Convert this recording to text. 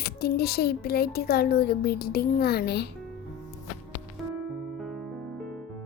ലിഫ്റ്റിന്റെ ഷേപ്പിലായിട്ട് കാണുന്ന ഒരു ബിൽഡിംഗ് ആണ്.